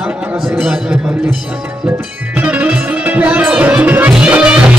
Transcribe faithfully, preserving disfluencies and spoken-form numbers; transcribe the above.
आशीर्वाद के प्रतीक्षा। प्यार हो।